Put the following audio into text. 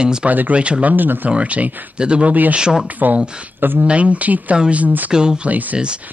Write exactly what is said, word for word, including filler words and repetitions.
By the Greater London Authority that there will be a shortfall of ninety thousand school places.